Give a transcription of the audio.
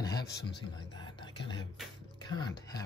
Have something like that. I can't have.